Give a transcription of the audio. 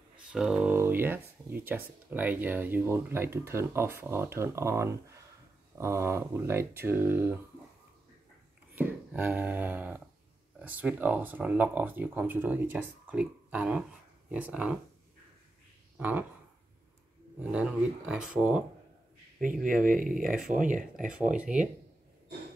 So yes, you just like you would like to turn off or turn on, or would like to switch off or lock off your computer, you just click Alt, yes, Alt, Alt, and then with F4, we have F4, yes, F4 is here.